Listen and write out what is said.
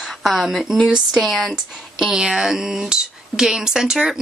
Newsstand, and Game Center.